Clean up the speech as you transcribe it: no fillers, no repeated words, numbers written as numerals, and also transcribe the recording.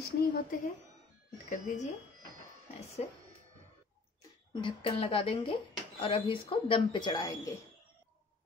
नहीं होते हैं, कर दीजिए ऐसे, ढक्कन लगा देंगे और अभी इसको दम पे चढ़ाएंगे।